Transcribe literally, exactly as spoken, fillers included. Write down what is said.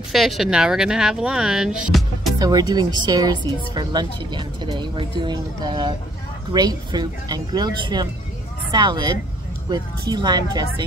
Fish, and now we're gonna have lunch. So we're doing Sharesies for lunch again today. We're doing the grapefruit and grilled shrimp salad with key lime dressing.